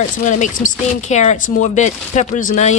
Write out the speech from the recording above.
I'm going to make some steamed carrots, more peppers and onions.